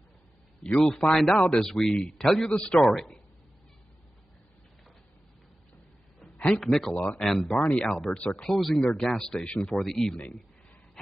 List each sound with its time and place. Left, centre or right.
0.7 s speech: centre
6.2 s a sound: centre
6.6 s speech: centre
7.5 s speech: centre
9.8 s speech: centre